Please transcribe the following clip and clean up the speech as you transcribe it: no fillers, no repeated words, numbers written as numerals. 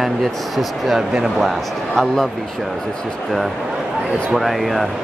And it's just been a blast. I love these shows. It's just, it's what I